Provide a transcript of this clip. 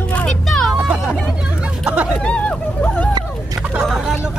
Ito!